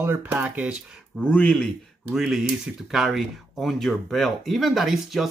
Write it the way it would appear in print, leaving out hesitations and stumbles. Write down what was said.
Package, really, really easy to carry on your belt. Even that it's just